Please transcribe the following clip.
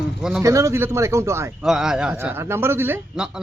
Phone নম্বর। স্ক্যানারও দিলে তোমার অ্যাকাউন্টো আয়? হয়, আয়, আয়। আচ্ছা, আর নাম্বারও দিলে?